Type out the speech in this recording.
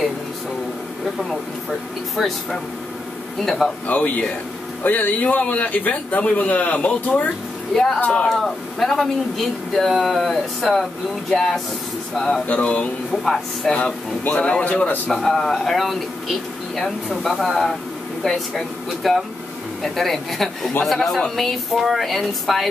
So we're promoting for it first from in Davao. Oh yeah. Oh yeah, inyo ang mga event, amoy mga mall tour? Yeah, meron kaming gig sa Blue Jazz karong bukas. Mga so, sa oras? Around 8 p.m. So baka you guys could come. Ito rin. At saka sa May 4 and 5.